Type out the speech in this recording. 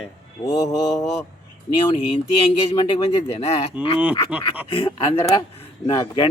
ಓಹೋ, ನೀವು ಹೆಂಡತಿ ಎಂಗೇಜ್ಮೆಂಟಿಗೆ ಬಂದಿದ್ದೇನ? ಅಂದ್ರ ನಾ ಗಂಡ.